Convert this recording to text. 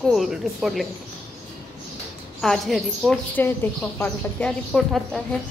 School report लेने। आज है रिपोर्ट डे, देखो अफान का क्या रिपोर्ट आता है।